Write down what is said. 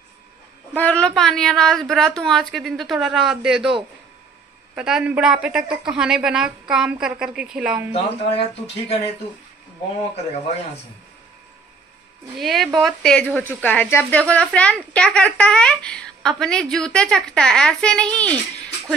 भर लो पानी यार, आज व्रत हूँ, आज के दिन तो थोड़ा राहत दे दो। पता नहीं बुढ़ापे तक तो कहाने बना काम कर करके खिलाऊंगी। दांत काटेगा तू, ठीक है, नहीं तू वो करेगा, भाग यहाँ से। ये बहुत तेज हो चुका है, जब देखो तो फ्रेंड क्या करता है, अपने जूते चखता है, ऐसे नहीं।